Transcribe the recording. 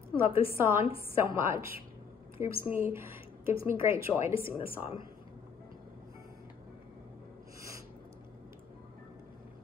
Love this song so much. Gives me great joy to sing this song.